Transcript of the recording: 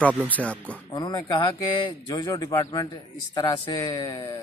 Problems है आपको? उन्होंने कहा कि जो जो डिपार्टमेंट इस तरह से।